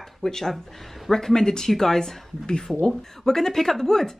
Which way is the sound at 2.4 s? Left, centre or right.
Left.